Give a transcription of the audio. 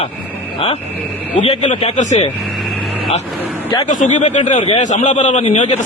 ಉಗಿಯಕ್ಕಿಲ್ವಾ ಕ್ಯಾಕರ್ಸಿ? ಕ್ಯಾಕರ್ಸ್ ಉಗಿಬೇಕನ್ರಿ ಅವ್ರಿಗೆ? ಸಂಬಳ ಬರಲ್ವಾ? ನಿನ್ ಯೋಗ್ಯತೆ.